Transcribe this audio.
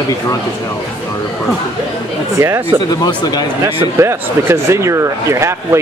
Be drunk as hell in order for it. Yeah, that's the most of the guys. That's the best, because then you're halfway.